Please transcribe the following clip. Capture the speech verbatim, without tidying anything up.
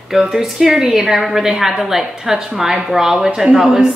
go through security, and I remember they had to like touch my bra, which I thought was